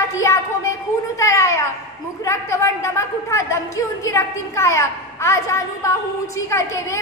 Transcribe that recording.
की आंखों में खून उतर आया, मुख रक्तवर्ण दमक उठा, दमकी उनकी रक्तिम काया। आज आनु बाहु ऊंची करके वे।